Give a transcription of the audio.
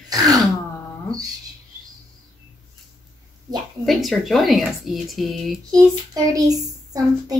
Aww. Yeah. Thanks for joining us, E.T. He's 30-something.